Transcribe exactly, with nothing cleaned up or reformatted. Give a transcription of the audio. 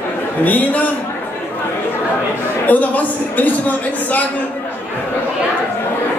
Lena? Oder was, will ich dir noch eins sagen?